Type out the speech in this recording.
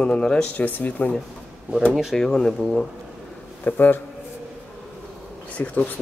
Нарешті освітлення, бо раніше його не було. Тепер всі, хто